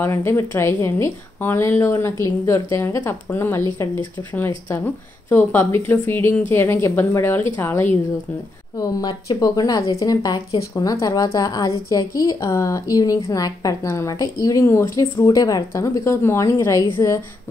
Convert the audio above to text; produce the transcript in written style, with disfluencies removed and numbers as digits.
కావాలంటే మీరు ట్రై చేయండి. ఆన్లైన్లో నాకు లింక్ దొరికితే కనుక తప్పకుండా మళ్ళీ ఇక్కడ డిస్క్రిప్షన్లో ఇస్తాను. సో పబ్లిక్లో ఫీడింగ్ చేయడానికి ఇబ్బంది పడే వాళ్ళకి చాలా యూజ్ అవుతుంది. సో మర్చిపోకుండా అదైతే నేను ప్యాక్ చేసుకున్నా. తర్వాత ఆదిత్యకి ఈవినింగ్ స్నాక్ పెడతాను అనమాట. ఈవినింగ్ మోస్ట్లీ ఫ్రూటే పెడతాను, because morning rice.